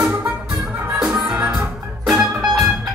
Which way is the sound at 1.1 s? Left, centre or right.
Centre.